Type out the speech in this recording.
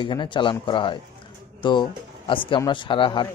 এখানে চালান করা হয়। তো আজকে আমরা সারা হাট।